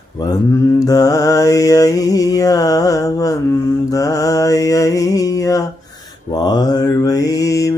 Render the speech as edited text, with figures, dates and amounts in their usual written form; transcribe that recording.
வந்தாய் ஐயா, வந்தாய் ஐயா, வாழ்வை.